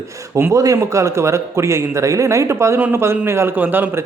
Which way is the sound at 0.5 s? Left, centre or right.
Right.